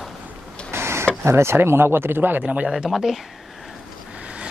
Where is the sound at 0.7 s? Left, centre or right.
Right.